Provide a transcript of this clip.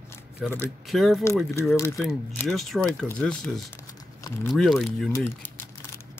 Got to be careful. We can do everything just right because this is really unique.